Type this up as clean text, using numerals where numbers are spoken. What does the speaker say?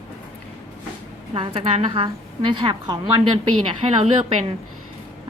หลังจากนั้นนะคะ ในแถบของวันเดือนปีเนี่ยให้เราเลือกเป็น